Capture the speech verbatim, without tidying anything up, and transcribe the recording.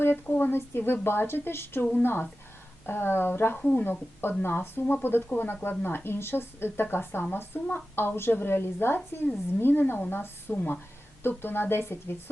Впорядкованості ви бачите, що у нас е, рахунок одна сума, податкова накладна інша, така сама сума, а вже в реалізації змінена у нас сума. Тобто на десять відсотків.